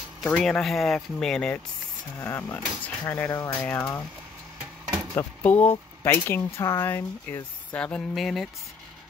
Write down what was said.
3.5 minutes. I'm gonna turn it around. The full baking time is 7 minutes.